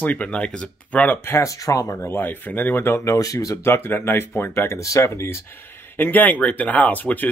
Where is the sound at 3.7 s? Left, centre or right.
Left.